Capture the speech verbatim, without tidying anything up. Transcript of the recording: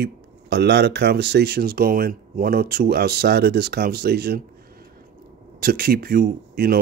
A lot of conversations going, one or two outside of this conversation, to keep you, you know,